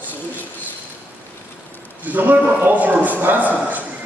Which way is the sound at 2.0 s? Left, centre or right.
Right.